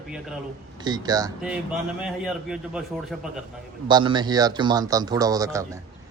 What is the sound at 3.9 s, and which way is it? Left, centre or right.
Speech, centre.